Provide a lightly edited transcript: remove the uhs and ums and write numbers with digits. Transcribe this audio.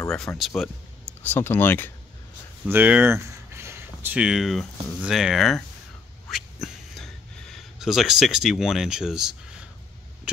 Reference, but something like there to there. So it's like 61 inches.